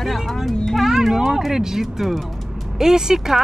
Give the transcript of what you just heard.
Ali, não acredito. Esse cara.